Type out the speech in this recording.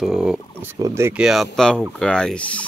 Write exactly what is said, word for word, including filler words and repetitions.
तो उसको दे के आता हूँ गाइस।